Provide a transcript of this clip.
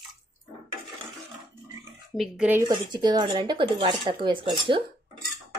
మీకు గ్రేవీ కొద్దిగా చిక్కగా ఉండాలంటే కొద్దిగా వాటర్ తక్కువ వేసుకోవచ్చు.